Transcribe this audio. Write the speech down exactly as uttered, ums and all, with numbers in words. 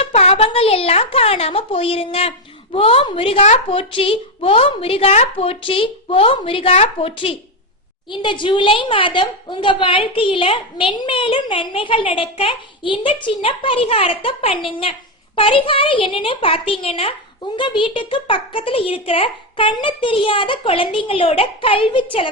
பாவங்கள் எல்லாம் காணாம போயிருங்க. ஓ முருகா போற்றி, ஓ முருகா போற்றி, ஓ முருகா போற்றி. இந்த ஜூலை மாதம் உங்க வாழ்க்கையில மென்மேலும் நன்மைகள் நடக்க இந்த சின்ன பரிகாரத்தை பண்ணுங்க. பரிகாரம் என்னன்னு பாத்தீங்கன்னா, உங்க வீட்டுக்கு பக்கத்துல இருக்கிற கண்ணு தெரியாத குழந்தைங்களோட கல்வி செலவு.